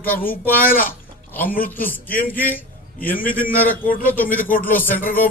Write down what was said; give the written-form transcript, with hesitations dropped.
రూపాయల అమృత్ స్కీమ్ కి 8.5 కోట్లు 9 కోట్లు సెంట్రల్ గవర్నమెంట్.